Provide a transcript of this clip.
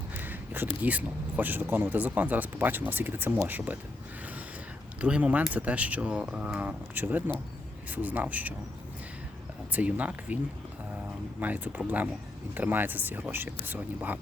Якщо ти дійсно хочеш виконувати закон, зараз побачимо, наскільки ти це можеш робити. Другий момент — це те, що, очевидно, Ісус знав, що цей юнак, він має цю проблему, він тримається за ці гроші, як сьогодні багато.